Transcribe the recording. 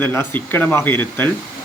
சிக்கனமாக இருத்தல்.